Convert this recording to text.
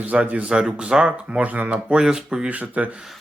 Ззаді за рюкзак, можна на пояс повішати.